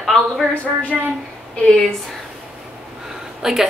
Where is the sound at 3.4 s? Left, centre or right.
Centre.